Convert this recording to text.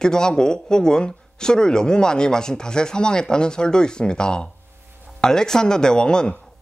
기도 하고 혹은 술을 너무 많이 마신 탓에 사망했다는 설도 있습니다. 알렉산더 대왕은